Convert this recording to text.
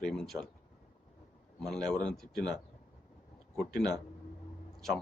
ప్రేమించాలి. మనల్ని ఎవరైనా తిట్టినా, కొట్టినా,